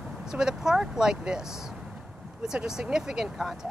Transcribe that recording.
So with a park like this, with such a significant context,